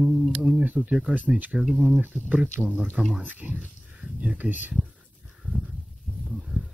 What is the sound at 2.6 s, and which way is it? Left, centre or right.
Speech, right.